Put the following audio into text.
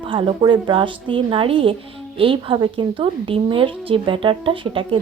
ভালো করে ব্রাশ দিয়ে নাড়িয়ে এইভাবে কিন্তু ডিমের যে ব্যাটারটা সেটাকে।